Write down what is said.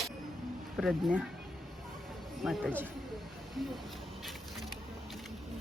Pragya Mataji.